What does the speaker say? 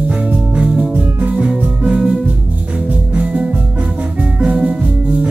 (no speech)